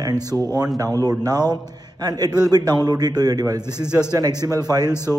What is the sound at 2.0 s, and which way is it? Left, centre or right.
Speech, right.